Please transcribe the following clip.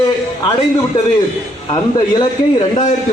அடைந்து விட்டது. அந்த இலக்கை 2000.